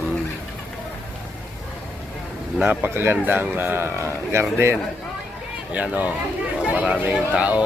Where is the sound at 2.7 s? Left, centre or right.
Right.